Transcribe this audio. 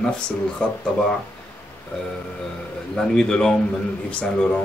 نفس الخط تبع La Nuit de l'Homme من Yves Saint Laurent.